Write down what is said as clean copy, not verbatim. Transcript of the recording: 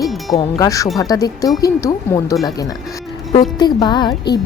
গঙ্গার শোভাটা দেখতেও কিন্তু মন্দ লাগে না। প্রত্যেকবার এই।